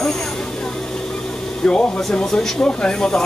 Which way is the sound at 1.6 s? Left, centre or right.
Centre.